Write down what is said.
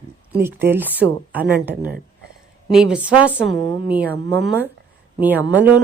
నీకు తెలుసు అని అంటున్నాడు. నీ విశ్వాసము మీ అమ్మలో.